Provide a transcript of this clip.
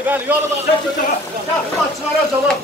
Bəli, yolu da. Gəl, çıxaracaq.